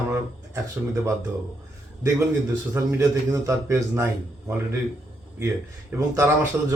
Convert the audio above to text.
আমরা অ্যাকশন নিতে বাধ্য হব। দেখবেন কিন্তু সোশ্যাল মিডিয়াতে কিন্তু তার পেজ নাই অলরেডি ইয়ে, এবং তারা আমার সাথে।